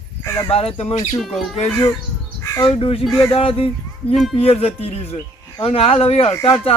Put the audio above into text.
એટલે બારે તમને શું કહું કહેજો, હવે ડોશી 2 દાડાથી ઈયન પિયર જતી રહી છે અને હાલ હવે હડતાળ.